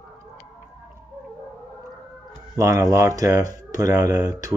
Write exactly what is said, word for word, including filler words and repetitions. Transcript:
Lana Lokteff put out a tweet.